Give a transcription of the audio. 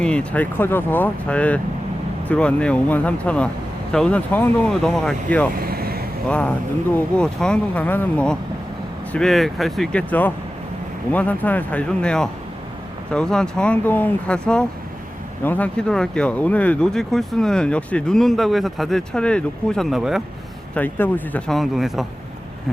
잘 커져서 잘 들어왔네요. 53,000원. 자, 우선 정왕동으로 넘어갈게요. 와, 눈도 오고 정왕동 가면은 뭐 집에 갈 수 있겠죠. 53,000원 잘 줬네요. 자, 우선 정왕동 가서 영상 키도록 할게요. 오늘 노지 콜수는 역시 눈 온다고 해서 다들 차를 놓고 오셨나봐요. 자, 이따 보시죠. 정왕동에서.